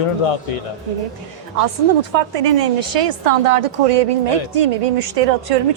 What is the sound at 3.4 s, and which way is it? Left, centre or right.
Speech, right.